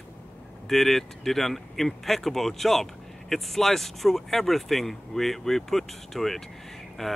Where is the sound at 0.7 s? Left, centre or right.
Centre.